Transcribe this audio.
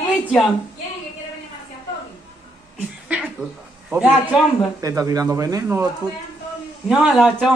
Cristian. ¿Quién que quiere venir más Antonio? La chomba. Te está tirando veneno tú. No, la chomba.